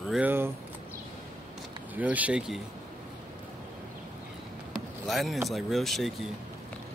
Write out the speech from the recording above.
Real, real shaky. Lighting is like real shaky.